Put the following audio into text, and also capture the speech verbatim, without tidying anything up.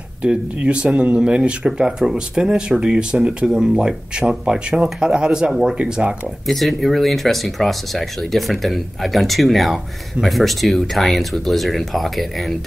Did you send them the manuscript after it was finished, or do you send it to them like chunk by chunk? How, how does that work exactly? It's a really interesting process, actually, different than I've done two now. Mm-hmm. My first two tie-ins with Blizzard and Pocket, and